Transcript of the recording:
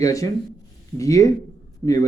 গেছেন, গিয়ে এবার।